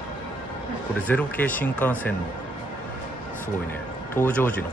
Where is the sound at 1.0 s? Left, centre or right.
Centre.